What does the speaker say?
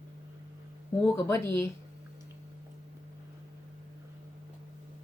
หูก็บ่ดี